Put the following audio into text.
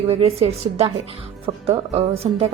वेगवेगळे सेटसुद्धा आहे. फक्त संध्याकाळ.